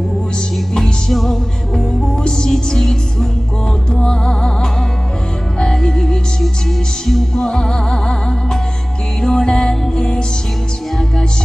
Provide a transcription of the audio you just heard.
有时悲伤，有时一寸孤单。爱像一首歌，记录咱的心情佮。